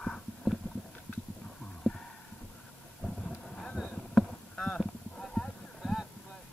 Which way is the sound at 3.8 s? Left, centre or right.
Centre.